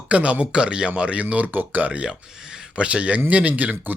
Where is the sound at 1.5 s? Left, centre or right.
Right.